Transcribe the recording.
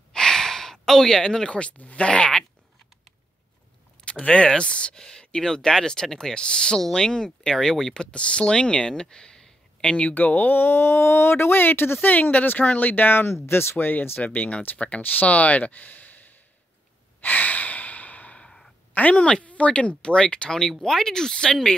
Oh yeah, and then of course that. This, even though that is technically a sling area where you put the sling in, and you go all the way to the thing that is currently down this way instead of being on its frickin' side. I'm on my freaking break, Tony. Why did you send me